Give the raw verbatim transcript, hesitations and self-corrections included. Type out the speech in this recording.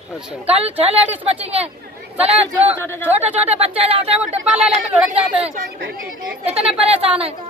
अच्छा। कल छह लेडीज बची हैं। चले जो छोटे छोटे बच्चे जाते हैं वो डिब्बा ले लेकर लुढ़क जाते हैं, इतने परेशान हैं।